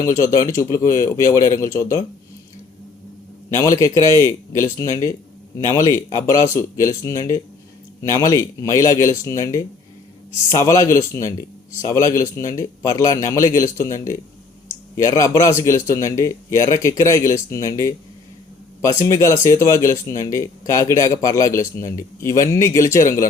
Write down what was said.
రంగులు చూద్దామండి. చూపులకు ఉపయోగపడే రంగులు చూద్దాం. నెమలి కెక్కిరాయి గెలుస్తుందండి. నెమలి అబ్రాసు గెలుస్తుందండి. నెమలి మైలా గెలుస్తుందండి. సవలా గెలుస్తుందండి. సవలా గెలుస్తుందండి. పర్లా నెమలి గెలుస్తుందండి. ఎర్ర అబ్రాసు గెలుస్తుందండి. ఎర్ర కెక్కిరాయి గెలుస్తుందండి. పసిమిగల సేతువా గెలుస్తుందండి. కాకిడాగ పర్లా గెలుస్తుందండి. ఇవన్నీ గెలిచే రంగులు.